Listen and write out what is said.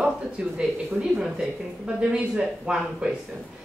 To the equilibrium technique, but there is one question.